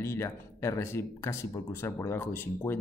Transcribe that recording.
Lila, RC casi por cruzar por debajo de 50.